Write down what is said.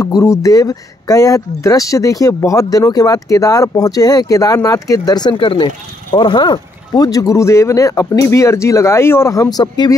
गुरुदेव का यह दृश्य देखिए, बहुत दिनों के बाद केदार पहुंचे हैं केदारनाथ के दर्शन करने। और हाँ, पूज्य गुरुदेव ने अपनी भी अर्जी लगाई और हम सबकी भी।